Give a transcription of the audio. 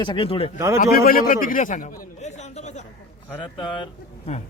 सगळे थोडे आपली पहिले प्रतिक्रिया सांगा. खरं तर.